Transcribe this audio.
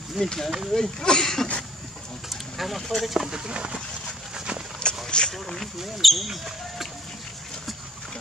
នេះហើយ ខាងមកធ្វើទៅឆ្ងាញ់ទៅ។